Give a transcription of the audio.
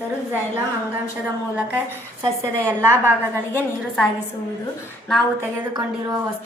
Xylem ಅಂಗಾಂಶದ ಮೂಲಕ ಸಸ್ಯದ ಎಲ್ಲ ಭಾಗಗಳಿಗೆ ನೀರು ಸಾಗಿಸುವುದು. ನಾವು ತೆಗೆದುಕೊಂಡಿರುವ ವಸ್ತು.